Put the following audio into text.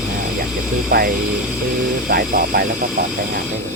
อยากจะซื้อไปซื้อสายต่อไปแล้วก็ต่อใช้งานได้เลย